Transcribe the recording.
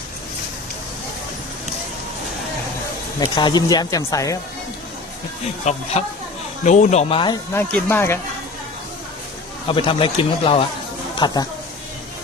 แม่ค้ายิ้มแย้มแจ่มใสครับ ขอบคุณครับ หนูหน่อไม้น่ากินมากอะ เอาไปทำอะไรกินครับเราอะผัดนะ